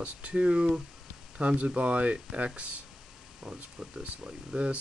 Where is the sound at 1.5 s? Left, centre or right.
Right.